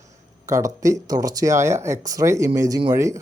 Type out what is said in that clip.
കടത്തി തുടർച്ചയായ x-ray imaging വഴി.